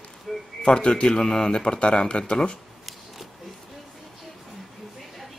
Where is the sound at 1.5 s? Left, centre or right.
Left.